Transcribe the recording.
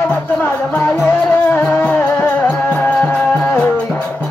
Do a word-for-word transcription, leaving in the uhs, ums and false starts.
माझ्या माये.